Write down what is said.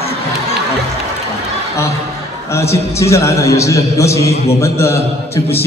接下来呢，也是有请我们的这部戏。